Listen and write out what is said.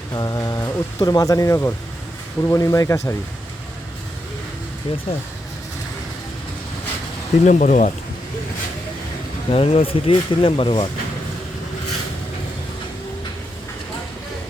উত্তর মাদানীনগর, পূর্ব নিমাই কাছারি, ঠিক আছে? 3 নম্বর ওয়ার্ড, নারায়ণগঞ্জ সিটি 3 নম্বর ওয়ার্ড।